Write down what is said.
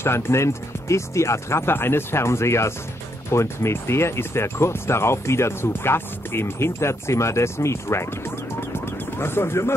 Nennt, ist die Attrappe eines Fernsehers. Und mit der ist er kurz darauf wieder zu Gast im Hinterzimmer des Meat Rack. Was sollen wir machen?